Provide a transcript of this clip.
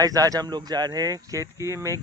Guys आज हम लोग जा रहे हैं खेत की में।